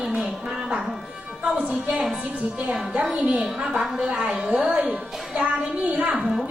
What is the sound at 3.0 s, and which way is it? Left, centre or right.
A woman's voice, centre.